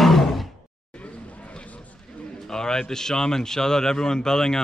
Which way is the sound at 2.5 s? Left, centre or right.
Left.